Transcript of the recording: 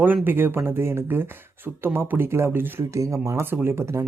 Nolan behave பண்ணது எனக்கு சுத்தமாக பிடிக்கல அப்படின்னு சொல்லிட்டு எங்கள் மனசுக்குள்ளேயே பார்த்தீங்கன்னா.